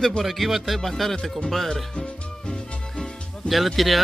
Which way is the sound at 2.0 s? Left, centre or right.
Left.